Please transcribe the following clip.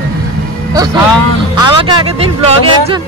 আমাকে আগের দিন ব্লগে একজন।